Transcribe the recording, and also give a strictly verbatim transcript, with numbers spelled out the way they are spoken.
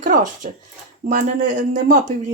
Краще. У мене не, нема пів.